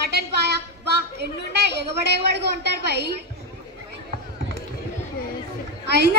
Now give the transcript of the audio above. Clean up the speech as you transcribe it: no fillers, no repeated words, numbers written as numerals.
Mutton పాయ బా ఎన్నున్నాయి, ఎగబడెగబడిగా ఉంటారు పై. అయినా.